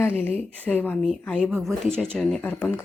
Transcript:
आलेली सेवा मी आई भगवतीच्या चरणी अर्पण.